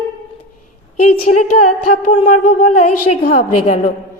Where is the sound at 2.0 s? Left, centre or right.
Left.